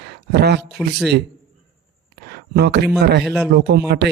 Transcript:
રાહ ખુલશે. નોકરીમાં રહેલા લોકો માટે.